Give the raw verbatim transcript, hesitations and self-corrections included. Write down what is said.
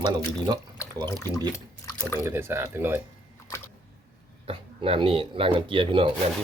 มันออกดีๆเนาะเพราะว่าเขากินดิบเราต้องเฮ็ดให้สะอาดจักหน่อย อ่ะน้ำนี่ล้างน้ำเกลือพี่น้องน้ำที่